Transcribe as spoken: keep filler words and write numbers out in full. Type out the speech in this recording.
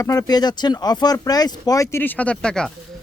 আপনারা পেয়ে যাচ্ছেন অফার প্রাইস পঁয়ত্রিশ হাজার টাকা।